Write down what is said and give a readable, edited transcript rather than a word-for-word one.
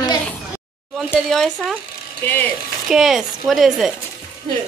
¿Te dio esa? ¿Qué es? ¿Qué es? What is it?